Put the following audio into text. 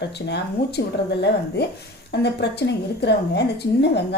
பிரச்சனை, மூச்சு விடுறதுல வந்து அந்த பிரச்சனை இருக்கிறவங்க இந்த சின்ன வெங்காயம்.